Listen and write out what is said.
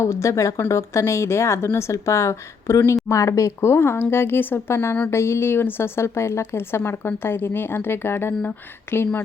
ಉದ್ದ ಬೆಳ್ಕೊಂಡು ಹೋಗ್ತಾನೇ ಇದೆ. ಅದನ್ನು ಸ್ವಲ್ಪ ಪ್ರೂನಿಂಗ್ ಮಾಡಬೇಕು. ಹಾಗಾಗಿ ಸ್ವಲ್ಪ ನಾನು ಡೈಲಿ ಒಂದು ಸ್ವಲ್ಪ ಸ್ವಲ್ಪ ಎಲ್ಲ ಕೆಲಸ ಮಾಡ್ಕೊತಾ ಇದ್ದೀನಿ. ಅಂದರೆ ಗಾರ್ಡನ್ನು ಕ್ಲೀನ್.